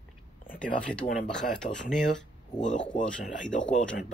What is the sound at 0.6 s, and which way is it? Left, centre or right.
Speech, centre.